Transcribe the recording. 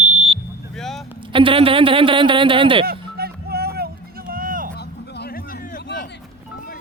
핸들 핸들 핸들 핸들 핸들 핸들 핸들.